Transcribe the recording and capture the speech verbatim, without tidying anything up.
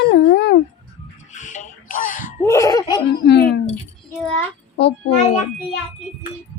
Ano? Mm-mm. Di ba? Opo. Malaki-laki si.